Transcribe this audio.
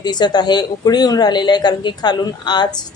दिसत आहे. उकळी येऊन राहिलेलं आहे, कारण की खालून आच.